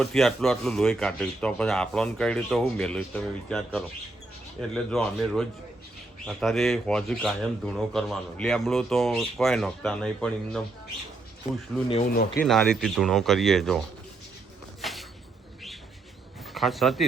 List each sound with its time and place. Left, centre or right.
0.0 s speech: centre
11.9 s speech: left
12.4 s speech: centre
14.8 s a sound: centre
16.6 s speech: centre